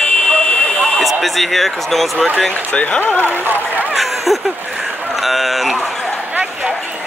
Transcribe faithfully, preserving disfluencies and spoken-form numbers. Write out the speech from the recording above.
It's busy here because no one's working. Say hi! And.